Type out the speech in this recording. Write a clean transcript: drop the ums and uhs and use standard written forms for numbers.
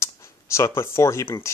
So I put 4 Heaping